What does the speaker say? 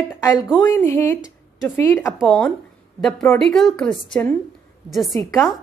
I'll go in hate to feed upon the prodigal Christian Jessica.